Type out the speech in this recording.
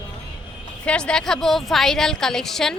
First দেখাবো viral collection.